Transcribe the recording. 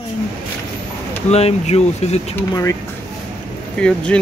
Lime juice, is it turmeric? For your ginger.